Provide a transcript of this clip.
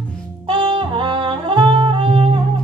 (no speech)